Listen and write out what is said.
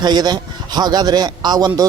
ಆಗಿದೆ. ಹಾಗಾದರೆ ಆ ಒಂದು.